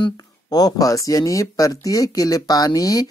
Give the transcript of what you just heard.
Of us, यानी प्रत्येक के लिए पानी।